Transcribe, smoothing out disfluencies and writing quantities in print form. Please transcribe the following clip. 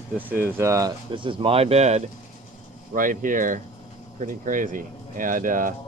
This is my bed right here. Pretty crazy. And